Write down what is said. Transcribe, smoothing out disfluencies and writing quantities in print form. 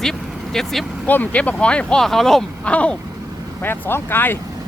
70 ก้มเก็บบักหอยพ่อเขาล่ม เอ้า 82 กาย